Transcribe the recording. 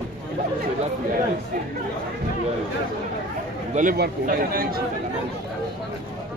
C'est là qu'il y a. Vous allez voir qu'on a écrit.